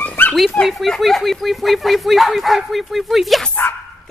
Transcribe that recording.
Weef, weef, weef, weef, weef, weef, weef, weef, weef, weef, weef, weef, weef, weef. Yes!